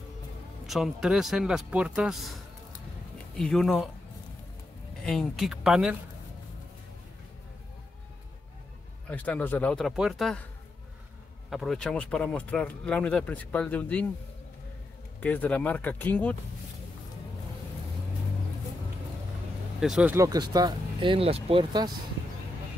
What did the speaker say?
Son tres en las puertas y uno en kick panel. Ahí están los de la otra puerta. Aprovechamos para mostrar la unidad principal de un DIN, que es de la marca Kenwood. Eso es lo que está en las puertas.